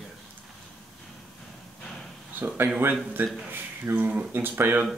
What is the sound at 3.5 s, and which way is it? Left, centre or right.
Speech, right.